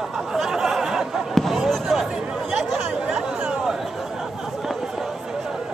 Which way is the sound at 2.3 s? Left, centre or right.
Centre.